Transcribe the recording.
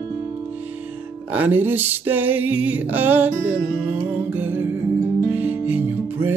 I need to stay a little longer in your presence.